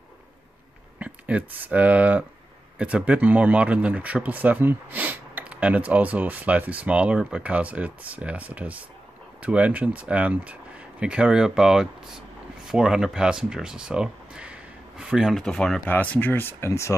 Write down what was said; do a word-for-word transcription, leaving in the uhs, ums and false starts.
It's uh, it's a bit more modern than the triple seven, and it's also slightly smaller because it's, yes, it has two engines and can carry about four hundred passengers or so, three hundred to four hundred passengers. And so.